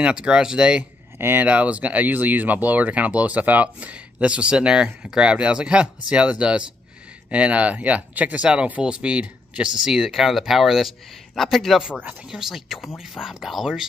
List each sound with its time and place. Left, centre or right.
0.0 s speech: centre
1.1 s a sound: right
1.4 s speech: centre